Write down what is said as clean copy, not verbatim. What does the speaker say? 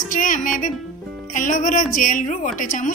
ଆମେ ଏବେ ଆଲୋଭେରା ଜେଲ୍ରୁ ଗୋଟେ ଚାମଚ।